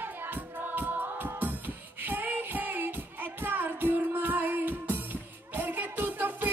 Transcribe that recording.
Hey hey, è tardi ormai, perché tutto